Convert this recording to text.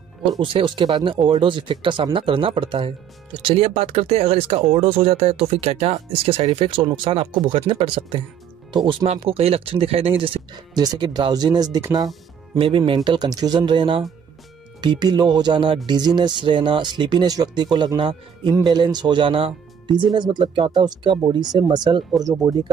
और उसे उसके बाद में ओवरडोज इफेक्ट का सामना करना पड़ता है। तो चलिए अब बात करते हैं अगर इसका ओवरडोज हो जाता है तो फिर क्या क्या इसके साइड इफेक्ट्स और नुकसान आपको भुगतने पड़ सकते हैं। तो उसमें आपको कई लक्षण दिखाई देंगे, जैसे कि ड्राउजीनेस दिखना, may be mental confusion रहना, बीपी लो हो जाना, डिजीनेस रहना, स्लीपीनेस व्यक्ति को लगना, इम्बैलेंस हो जाना। डिजीनेस मतलब क्या होता है, उसका बॉडी से मसल और जो बॉडी का